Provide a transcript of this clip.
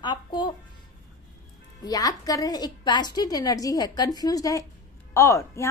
आपको याद कर रहे हैं, एक पैशनेट एनर्जी है, कंफ्यूज्ड है और यहाँ।